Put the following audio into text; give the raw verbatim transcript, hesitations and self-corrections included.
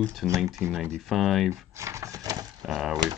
to nineteen ninety-five. Uh, we've